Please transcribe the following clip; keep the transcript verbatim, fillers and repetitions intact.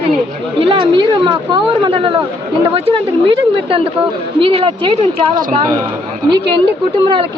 ఇలా మీరు మా కోవూరు మండలంలో నిన్న వచ్చినందుకు, మీటింగ్ పెట్టినందుకు మీరు ఇలా చేయడం చాలా దారుణం. మీకు ఎన్ని కుటుంబాలకి.